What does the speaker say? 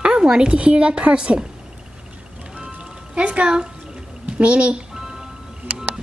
I wanted to hear that person. Let's go. Meanie.